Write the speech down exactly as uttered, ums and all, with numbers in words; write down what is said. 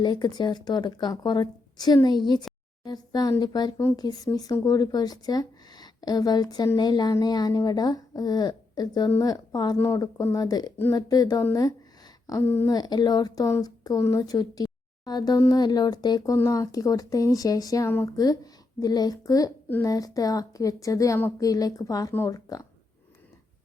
ഇതിലേക്ക് ചേർത്ത് കൊടുക്കാം. കുറച്ച് നെയ്യ് ചേർത്ത് അണ്ടിപ്പരിപ്പും കിസ്മിസും കൂടി പൊരിച്ച വെളിച്ചെണ്ണയിലാണ് ഞാനിവിടെ ഇതൊന്ന് പാർന്നു കൊടുക്കുന്നത്. എന്നിട്ട് ഇതൊന്ന് ഒന്ന് എല്ലായിടത്തും ഒന്ന് ചുറ്റി അതൊന്ന് എല്ലായിടത്തേക്കൊന്ന് ആക്കി കൊടുത്തതിന് ശേഷം നമുക്ക് ഇതിലേക്ക് നേരത്തെ ആക്കി വെച്ചത് നമുക്ക് ഇതിലേക്ക് പാർന്നു കൊടുക്കാം.